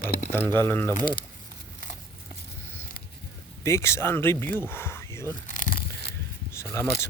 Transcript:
Pagtanggal ng damo. Fix and review. Yun. Salamat sa